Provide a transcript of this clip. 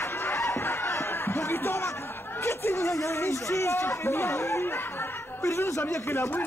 Don Cristóbal, ¿qué tenía ahí adentro? ¿Qué es eso? Pero yo no sabía que el abuelo...